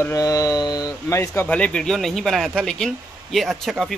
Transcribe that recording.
और मैं इसका भले वीडियो नहीं बनाया था, लेकिन ये अच्छा काफ़ी।